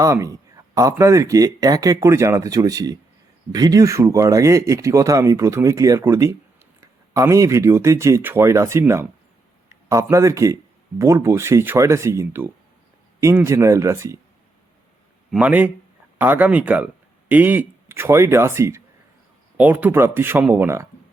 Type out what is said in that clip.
আমি আপনাদেরকে এক এক করে জানাতে চলেছি। ভিডিও শুরু করার আগে একটি কথা আমি প্রথমেই ক্লিয়ার করে দিই। আমি এই ভিডিওতে যে 6 রাশির নাম আপনাদেরকে বলবো, সেই 6 রাশি কিন্তু ইন জেনারেল রাশি, মানে আগামীকাল এই 6 রাশির অর্থপ্রাপ্তির সম্ভাবনা।